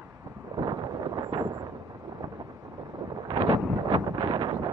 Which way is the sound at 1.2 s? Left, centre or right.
Right.